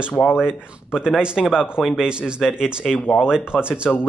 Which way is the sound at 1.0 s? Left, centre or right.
Right.